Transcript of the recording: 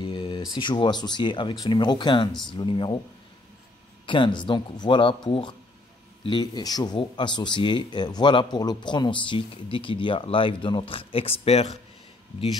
Six chevaux associés avec ce numéro 15, le numéro 15. Donc voilà pour les chevaux associés. Voilà pour le pronostic d'Equidia Live de notre expert du